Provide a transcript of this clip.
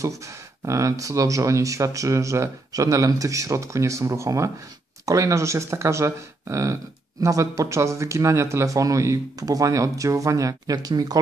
Co dobrze o nim świadczy, że żadne elementy w środku nie są ruchome. Kolejna rzecz jest taka, że nawet podczas wyginania telefonu i próbowania oddziaływania jakimikolwiek